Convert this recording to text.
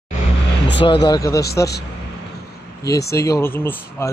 Bu sırada arkadaşlar YSG horozumuz.